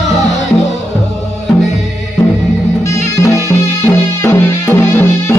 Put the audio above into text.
(no speech)